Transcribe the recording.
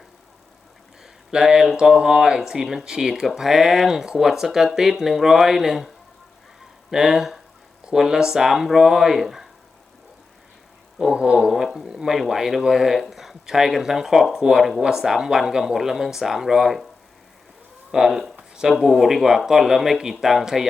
และแอลกอฮอล์ไอ้ที่มันฉีดก็แพงขวดสกติด100นะ ขวดละ300โอ้โห ไม่ไหวเลยเว้ยใช้กันทั้งครอบครัวเนี่ยผมว่า3 วันก็หมดแล้วมึง300ก็สบู่ดีกว่าก้อนแล้วไม่กี่ตังค์ขย